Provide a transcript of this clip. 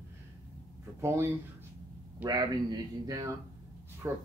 For pulling, grabbing, yanking down, crook.